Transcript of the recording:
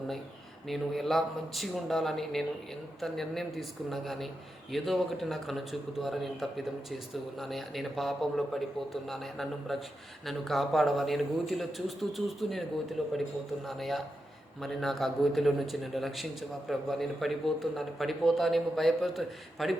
ఉన్నాయి. నేను ఎలా మంచిగా ఉండాలని నేను ఎంత నిర్ణయం తీసుకున్నా కానీ ఏదో ఒకటి నా కనుచూపు ద్వారా నేను తప్పిదం చేస్తూ ఉన్నానే, నేను పాపంలో పడిపోతున్నానే, నన్ను కాపాడవా, నేను గోతిలో చూస్తూ చూస్తూ నేను గోతిలో పడిపోతున్నానయ్యా, మరి నాకు ఆ గోతిలో నుంచి నన్ను రక్షించవా ప్రభువా, నేను పడిపోతున్నాను, పడిపోతానేమో భయపడుతూ పడి.